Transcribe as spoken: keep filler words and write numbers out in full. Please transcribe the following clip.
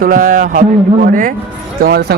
তোলা হবে একটু পরে তোমাদের সঙ্গে।